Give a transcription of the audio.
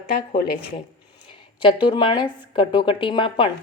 ખોલે છે. ચતુર માણસ કટોકટીમાં પણ.